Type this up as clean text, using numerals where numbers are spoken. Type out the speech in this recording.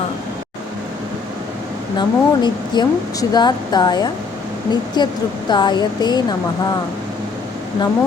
నమో నిత్యం క్షుధార్తాయ నిత్యతృప్తాయ తే నమః. నమో.